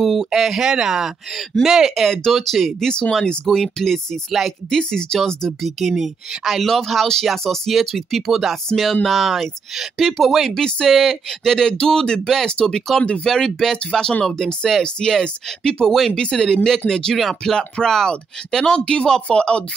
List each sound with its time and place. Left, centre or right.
0.0 s speech: centre
2.0 s speech: centre
2.8 s speech: centre
17.6 s speech: centre